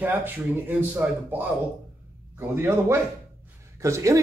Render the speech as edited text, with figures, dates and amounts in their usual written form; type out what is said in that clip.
Capturing inside the bottle, go the other way. Because any